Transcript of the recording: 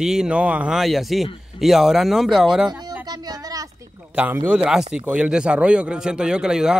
Sí, no, ajá, y así. Y ahora no, hombre, ahora... Un cambio drástico. Cambio drástico. Y el desarrollo, siento yo que le ayuda.